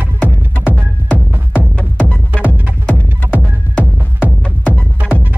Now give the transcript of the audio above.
(no speech)